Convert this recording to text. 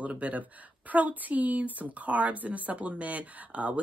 Little bit of protein, some carbs in a supplement with